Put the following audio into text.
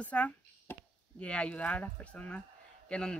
Y ayudar a las personas que lo